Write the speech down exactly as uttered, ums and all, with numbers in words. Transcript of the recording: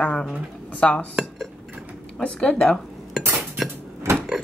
um, sauce. It's good though.